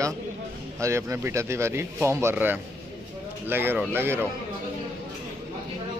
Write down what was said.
अरे अपने बेटा तिवारी फॉर्म भर रहा है, लगे रहो लगे रहो।